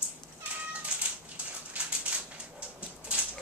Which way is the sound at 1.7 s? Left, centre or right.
Right.